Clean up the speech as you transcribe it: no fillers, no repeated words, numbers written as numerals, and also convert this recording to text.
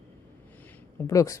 ఇప్పుడు